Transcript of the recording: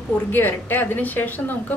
കുറുകി വരട്ടെ. അതിനുശേഷം നമുക്ക്